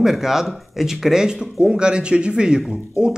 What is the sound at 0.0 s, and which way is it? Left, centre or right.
Speech, centre.